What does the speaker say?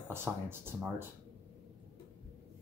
A science, it's an art.